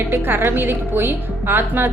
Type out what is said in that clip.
కర్ర మీదకి పోయి ఆత్మహత్య.